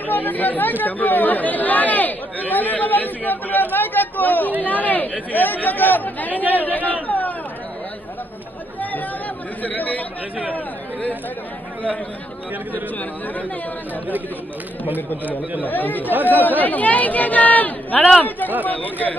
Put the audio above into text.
Madam.